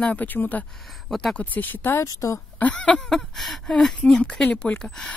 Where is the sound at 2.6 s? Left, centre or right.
Centre.